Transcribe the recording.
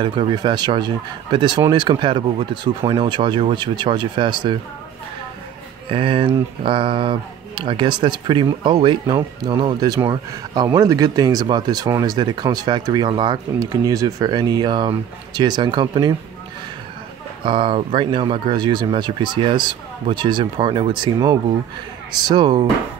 Category of fast charging. But this phone is compatible with the 2.0 charger, which would charge it faster. And I guess that's pretty. Oh wait, no, there's more. One of the good things about this phone is that it comes factory unlocked, and you can use it for any GSM company. Right now, my girl's using MetroPCS, which is in partner with T-Mobile. So